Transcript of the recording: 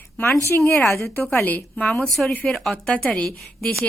মানসিংহের রাজত্বকালে মাহমুদ শরীফের অত্যাচারে দেশের